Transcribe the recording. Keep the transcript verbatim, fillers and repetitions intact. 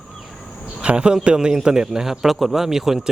หาเพิ่มเติมในอินเทอร์เน็ตนะครับ ปรากฏว่ามีคนเจอ